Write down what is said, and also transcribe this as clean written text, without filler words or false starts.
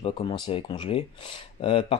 Pas commencer à les congeler. Par